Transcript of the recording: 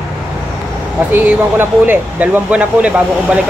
Tapos iiwan ko na po ulit. 2 buwan na po ulit bago ko balik.